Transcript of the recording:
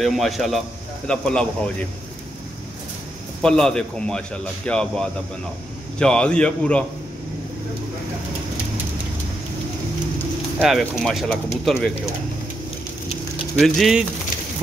माशाल्लाह। एह्दा पल्ला विखाओ जी, पल्ला देखो माशाल्लाह, क्या बात है बना, जहाज ही है पूरा। ऐ वेखो माशाल्लाह कबूतर वेखियो वीर जी।